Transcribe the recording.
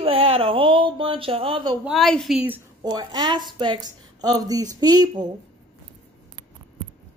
Had a whole bunch of other wifeys or aspects of these people.